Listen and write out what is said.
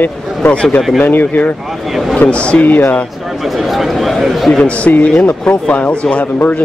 We've also got the menu here. You can see in the profiles you'll have emergency.